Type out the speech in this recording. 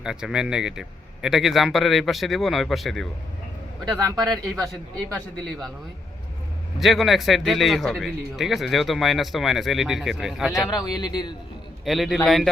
আচ্ছা, main negative. এটা কি জাম্পারের এই পাশে দিব না ওই পাশে দিব? ওটা জাম্পারের এই পাশে দিলেই ভালো হয়। যে কোনো এক সাইড দিলেই হবে। ঠিক আছে, যেহেতু মাইনাস তো মাইনাস এলইডির ক্ষেত্রে। আচ্ছা, আমরা ওই এলইডির এলইডির লাইনটা।